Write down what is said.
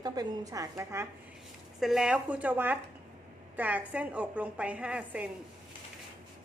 ต้องเป็นมุมฉากนะคะ เสร็จแล้วครูจะวัด จากเส้นอกลงไป 5 เซน